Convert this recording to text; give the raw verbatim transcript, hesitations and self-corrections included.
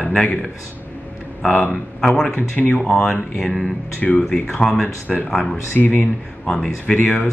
Negatives. Um, I want to continue on into the comments that I'm receiving on these videos.